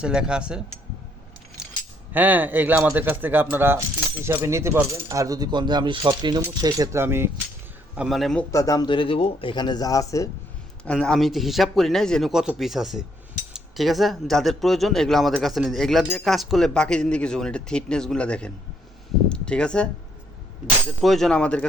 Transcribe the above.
লেখা আছে। হ্যাঁ, এগুলো আমাদের কাছ থেকে আপনারা পিস হিসাবে নিতে পারবেন। আর যদি কোন যে আমি সবটি নেবো, সেক্ষেত্রে আমি মানে মুক্তা দাম ধরে দেবো। এখানে যা আছে আমি তো হিসাব করি নাই যে কত পিস আছে, ঠিক আছে। যাদের প্রয়োজন এগুলো আমাদের কাছে নিতে, এগুলা দিয়ে কাজ করলে বাকি জিন্দিগি জীবন। এটা থিকনেসগুলো দেখেন, ঠিক আছে। যাদের প্রয়োজন আমাদের কাছে।